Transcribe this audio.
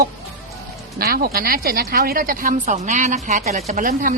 6 หน้า 6 กับหน้า 7 นะคะ วันนี้เราจะทำสองหน้านะคะ แต่เราจะมาเริ่มทำ